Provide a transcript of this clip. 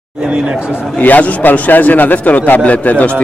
Η Asus παρουσιάζει ένα δεύτερο τάμπλετ εδώ.